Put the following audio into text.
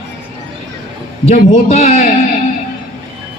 जब होता है।